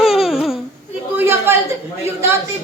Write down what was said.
Si Kuya Carl, yung dati.